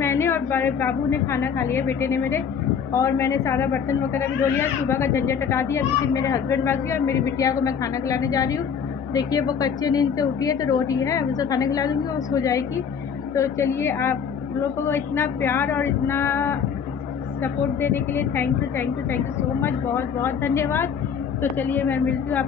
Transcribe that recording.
मैंने और बड़े बाबू ने खाना खा लिया, बेटे ने मेरे, और मैंने सारा बर्तन वगैरह भी धो लिया। सुबह का झंझट हटा दिया। अभी सिर्फ मेरे हस्बैंड बाकी है और मेरी बिटिया को मैं खाना खिलाने जा रही हूँ। देखिए वो कच्चे नींद से उठी है तो रो रही है, अब उसे खाना खिला दूँगी और सो जाएगी। तो चलिए, आप लोगों को इतना प्यार और इतना सपोर्ट देने के लिए thank you, thank you, thank you so much, बहुत बहुत धन्यवाद। तो चलिए मैं मिलती हूँ आप।